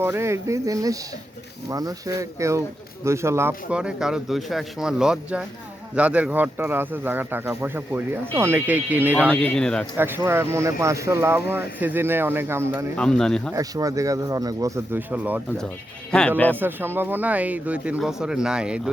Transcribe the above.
পরে একটি জিনিস মানুষে কেউ 200 লাভ করে, কারো 200 এক সময় লস যায়। যাদের ঘরটার আছে, জায়গা টাকা পয়সা পড়ে আছে, অনেকেই কিনে রাখে। অনেকে কিনে রাখছে। এক সময় মনে 500 লাভ হয়, সিজনে অনেক আমদানি হয়। আমদানি হয়। এক সময় দেখা যাচ্ছে অনেক বছর 200 লস যায়। হ্যাঁ, লসের সম্ভাবনা এই 2-3 বছরে নাই। এই।